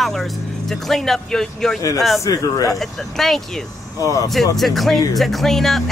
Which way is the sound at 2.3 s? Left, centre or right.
Left.